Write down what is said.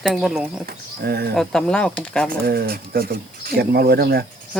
จังบ่หลง เออ เอาตำเล่ากำกับ เออต้องเขียนมารวยนำเนี่ย